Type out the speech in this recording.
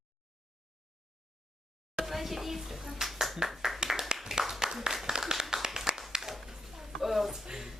Василиск.